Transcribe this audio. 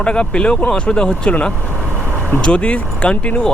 টাকা পেলেও কোনো অসুবিধা হচ্ছিলো না, যদি কন্টিনিউ।